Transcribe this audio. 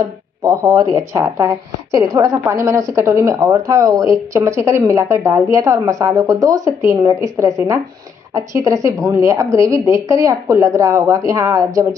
बहुत ही अच्छा आता है। चलिए थोड़ा सा पानी मैंने उसी कटोरी में और था वो 1 चम्मच के करीब मिलाकर डाल दिया था और मसालों को 2 से 3 मिनट इस तरह से ना अच्छी तरह से भून लिया। अब ग्रेवी देखकर ही आपको लग रहा होगा कि हाँ।